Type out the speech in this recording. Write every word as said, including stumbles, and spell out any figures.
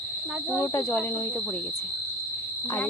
পুরোটা জলে নদীতে ভরে গেছে। আর।